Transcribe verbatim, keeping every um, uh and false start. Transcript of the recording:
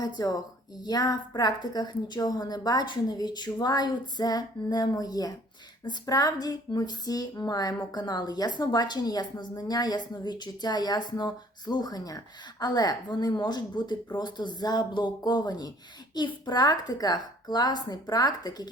Багатьох. Я в практиках нічого не бачу, не відчуваю, це не моє. Насправді ми всі маємо канали яснобачення, яснознання, ясновідчуття, яснослухання, але вони можуть бути просто заблоковані. І в практиках класний практик, який